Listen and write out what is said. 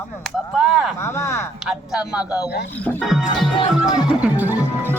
பாப்பா. மாமா. அத்தை மக.